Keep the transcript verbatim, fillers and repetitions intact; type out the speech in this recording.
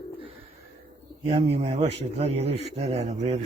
Yem yemeye başladılar. Yere düştüler yani buraya.